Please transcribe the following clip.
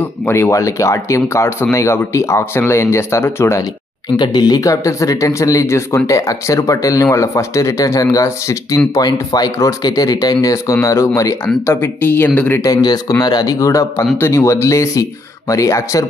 మరి వాళ్ళకి RTM cards ఉన్నాయి కాబట్టి ఆక్షన్లో ఏం చేస్తారో చూడాలి. ఇంకా ఢిల్లీ Capitals retention league చూసుకుంటే అక్షర్ పటేల్ని వాళ్ళ ఫస్ట్ రిటెన్షన్గా 16.5 క్రోర్స్కి అయితే రిటైన్ చేసుకున్నారు. మరి అంత పెట్టి ఎందుకు రిటైన్ చేసుకున్నారు, అది కూడా పంతుని వదిలేసి. మరి అక్షర్